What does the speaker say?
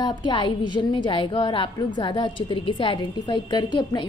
आपके eye vision में जाएगा और आप लोग ज़्यादा अच्छे तरीके से आइडेंटिफाई करके अपना।